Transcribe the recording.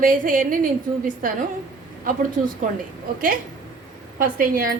వేసేయన్నీ నేను చూపిస్తాను, అప్పుడు చూసుకోండి. ఓకే, ఫస్ట్ ఏం చేయాలంటే